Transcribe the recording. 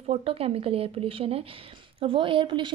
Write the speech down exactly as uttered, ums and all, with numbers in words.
Photochemical air pollution है और वो एयर पोल्यूशन।